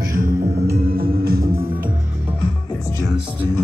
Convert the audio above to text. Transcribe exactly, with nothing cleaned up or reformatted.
It's just.